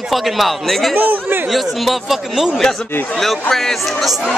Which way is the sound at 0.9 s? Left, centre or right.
Right.